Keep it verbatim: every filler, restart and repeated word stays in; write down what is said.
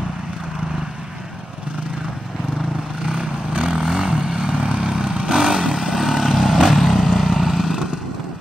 (no speech)